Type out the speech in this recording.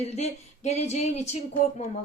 Geleceğin için korkmamalı.